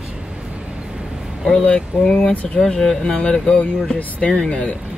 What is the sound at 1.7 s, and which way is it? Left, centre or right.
Speech, centre.